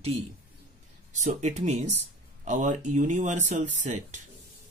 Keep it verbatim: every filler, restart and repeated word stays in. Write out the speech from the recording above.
T. So it means our universal set.